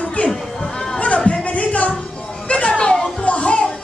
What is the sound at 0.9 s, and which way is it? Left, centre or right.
Music, left.